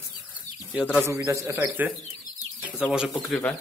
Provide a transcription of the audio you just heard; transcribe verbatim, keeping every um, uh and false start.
I od razu widać efekty. Założę pokrywę.